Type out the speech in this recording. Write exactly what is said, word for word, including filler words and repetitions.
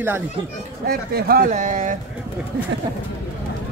लाली। ए पेहल है।